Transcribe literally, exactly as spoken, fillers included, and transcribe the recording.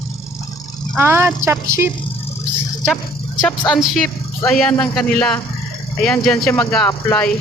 Ah, chop ships. Chop, chops and ships. Ayan ang kanila. Ayan, dyan siya mag-a-apply.